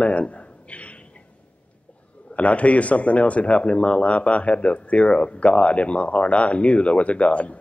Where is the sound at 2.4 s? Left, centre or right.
Left.